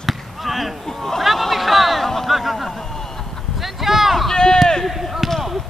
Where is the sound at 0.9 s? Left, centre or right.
Centre.